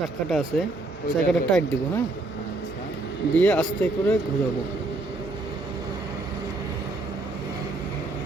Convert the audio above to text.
চাকাটা আছে, চাকাটা টাইট দিব, হ্যাঁ, দিয়ে আস্তে করে ঘুরাবো।